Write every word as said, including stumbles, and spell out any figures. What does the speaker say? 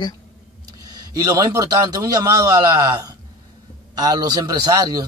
Y lo más importante, un llamado a la, a los empresarios.